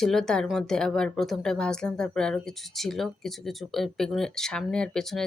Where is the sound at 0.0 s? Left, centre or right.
Centre.